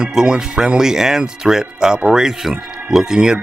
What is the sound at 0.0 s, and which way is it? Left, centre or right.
Speech, centre.